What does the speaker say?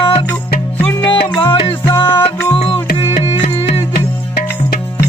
सुनो भाई साधु जी।